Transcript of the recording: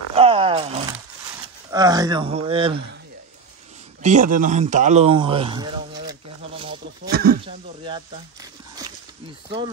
Ay, don Joel. Fíjate, nos entalo, don Joel. Mira, don Ever, que solo nosotros solo echando riata. Y solo.